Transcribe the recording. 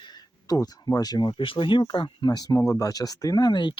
Тут бачимо, пішла гілка, у нас молода частина, на якій